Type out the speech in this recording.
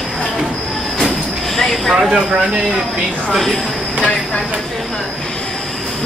Now your Fry Del Grande beans steak. Now your fries are too, huh?